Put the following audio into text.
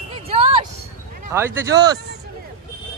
Josh. How is the josh?